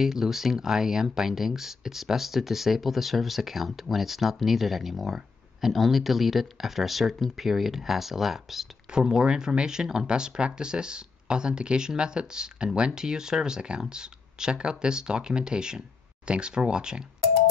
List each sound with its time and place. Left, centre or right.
0.0 s speech: centre